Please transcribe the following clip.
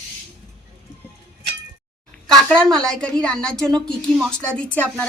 কাঁকড়ার মালাইকারি রান্নার জন্য কি কি মশলা দিচ্ছি আপনারা।